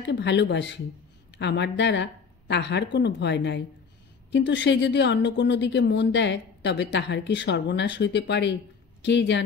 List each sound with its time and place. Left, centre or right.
0.0 s a woman's voice: left